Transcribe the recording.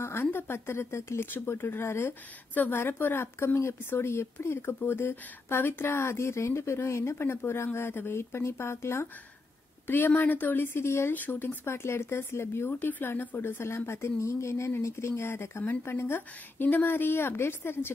அந்த பத்திரத்தை கிழிச்சு போட்டுடுறாரு. ஸோ வரப்போற அப்கமிங் எபிசோடு எப்படி இருக்க போகுது, பவித்ரா ஆதி ரெண்டு பேரும் என்ன பண்ண போறாங்க, அதை வெயிட் பண்ணி பார்க்கலாம். பிரியமான தோழி சீரியல் ஷூட்டிங் ஸ்பாட்ல எடுத்த சில பியூட்டிஃபுல்லான போட்டோஸ் எல்லாம் பார்த்து நீங்க என்ன நினைக்கிறீங்க, அதை கமெண்ட் பண்ணுங்க. இந்த மாதிரி அப்டேட்ஸ் தெரிஞ்சு.